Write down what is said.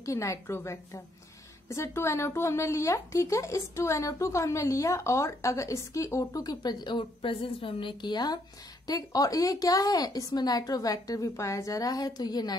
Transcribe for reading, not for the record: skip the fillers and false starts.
कि नाइट्रोबैक्टर। जैसे 2NO2 हमने लिया, ठीक है, इस 2NO2 को हमने लिया और अगर इसकी O2 की प्रेजेंस में हमने किया, ठीक, और ये क्या है, इसमें नाइट्रोबैक्टर भी पाया जा रहा है, तो ये